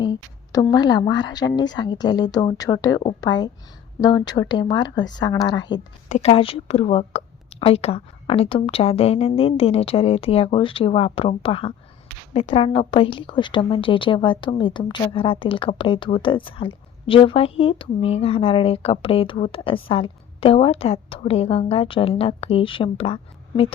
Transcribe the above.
मी तुम्हाला महाराजांनी सांगितलेले दोन छोटे उपाय, दोन छोटे मार्ग सांगणार आहेत. ते काळजीपूर्वक ऐका आणि तुमच्या दैनंदिन दिनचर्येत या गोष्टी वापरून पहा. मित्रांनो, पहिली गोष्ट म्हणजे जेव्हा तुम्ही तुमच्या घरातील कपडे धुत असाल, जेव्हाही तुम्ही घाणेरडे कपडे धुत असाल तेव्हा त्यात थोडे गंगाजल नक्की शिंपडा.